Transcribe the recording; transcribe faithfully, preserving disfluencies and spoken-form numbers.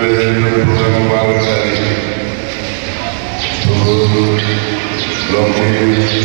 Problema baru tadi. Loki.